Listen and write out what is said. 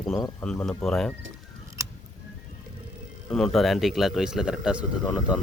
On பண்ண போகிறேன். Motor anti clock வைஸில் கரெக்டாக சுற்றுதோன்னு.